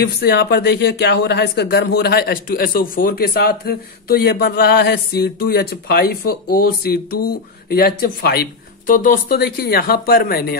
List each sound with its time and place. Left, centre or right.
0.0 s speech: left